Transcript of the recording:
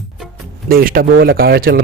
ഇത് ഇഷ്ടംപോലെ കാഴ്ചകൾ.